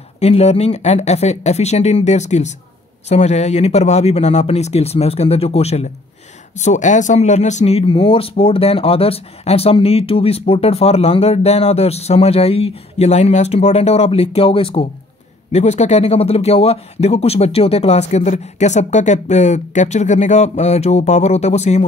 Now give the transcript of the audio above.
In learning and efficient in their skills. समझ आया, यानी प्रभावी बनाना अपनी स्किल्स में, उसके अंदर जो कौशल है। So as some learners need more support than others and some need to be supported for longer than others. समझ आई, ये line most important है और आप लिख के आओगे इसको। देखो इसका कहने का मतलब क्या हुआ, देखो कुछ बच्चे होते हैं क्लास के अंदर, क्या सबका कैप्चर करने का जो पावर होता है वो सेम।